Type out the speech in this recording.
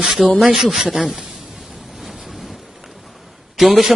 و مجروح شدند. جنبش.